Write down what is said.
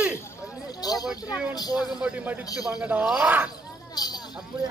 அவன் ஜீவன் போகும்படி மடித்து வாங்கடா.